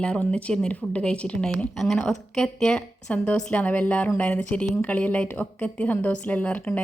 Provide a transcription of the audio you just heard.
എല്ലാവരും ഒന്നിച്ചിരുന്നിട്ട് ഫുഡ് കഴിച്ചിട്ടുണ്ടായിന്. അങ്ങനെ ഒക്കെ എത്തിയ സന്തോഷത്തിലാണ് എല്ലാവരും ഉണ്ടായിരുന്നത്. ചിരിയും കളിയെല്ലാമായിട്ട് ഒക്കെ എത്തിയ സന്തോഷത്തിൽ എല്ലാവർക്കും ഉണ്ടായിരുന്നു.